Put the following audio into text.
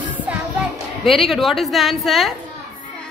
7. Very good. What is the answer?